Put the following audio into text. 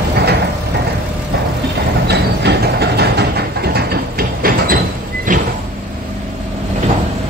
(no speech)